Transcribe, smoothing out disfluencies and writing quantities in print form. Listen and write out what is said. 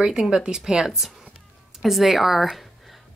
Great thing about these pants is they are